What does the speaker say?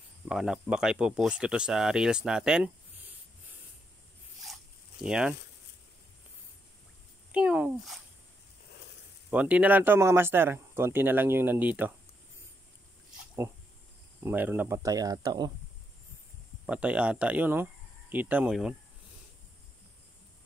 Baka ipopost ko to sa reels natin. Yan. Konti na lang to mga master. Konti na lang yung nandito. Oh, mayroon na patay ata oh. Patay ata yun oh. Kita mo yun.